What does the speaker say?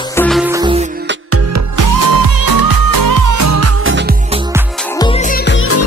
(no speech)